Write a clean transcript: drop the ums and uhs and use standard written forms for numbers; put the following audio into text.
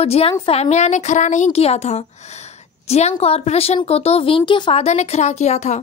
Jiang फैमिया ने खड़ा नहीं किया था, जियांग कॉरपोरेशन को तो विंग के फादर ने खड़ा किया था।